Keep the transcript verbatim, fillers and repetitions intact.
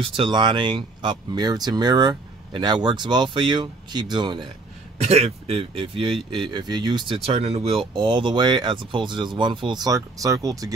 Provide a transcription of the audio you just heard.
Used to lining up mirror to mirror and that works well for you, keep doing that. If, if, if you if you're used to turning the wheel all the way as opposed to just one full cir- circle to get